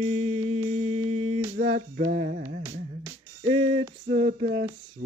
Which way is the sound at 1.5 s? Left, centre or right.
Right.